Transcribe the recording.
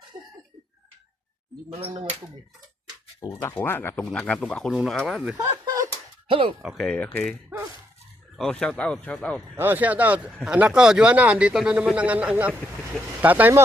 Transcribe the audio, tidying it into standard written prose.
Hindi man lang nangatog eh. Puta ko nga, gatog na gatog ako nung nakaraan eh. Hello. Okay. Oh, shout out, shout out. Oh, shout out. Anak ko, Joanna, andito na naman ang tatay mo.